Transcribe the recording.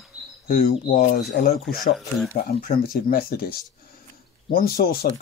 who was a local shopkeeper and primitive Methodist. One source I've